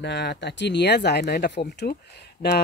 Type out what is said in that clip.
Na 13 years, anaenda form 2 na.